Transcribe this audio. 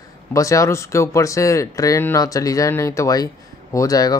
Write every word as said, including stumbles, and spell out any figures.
बस यार उसके ऊपर से ट्रेन ना चली जाए, नहीं तो भाई हो जाएगा।